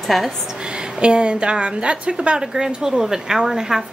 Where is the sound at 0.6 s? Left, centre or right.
Centre.